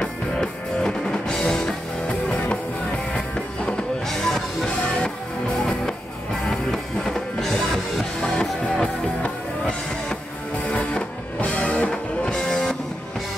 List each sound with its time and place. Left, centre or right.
0.0 s music: centre
2.0 s music: left; by 5.1 s centre
6.7 s music: centre